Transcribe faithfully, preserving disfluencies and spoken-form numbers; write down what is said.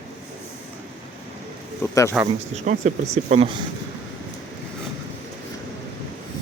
Тут теж гарно сніжком все присипано.